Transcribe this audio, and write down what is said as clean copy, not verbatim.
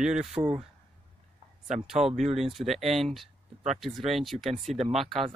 Beautiful, some tall buildings to the end. The practice range, you can see the markers.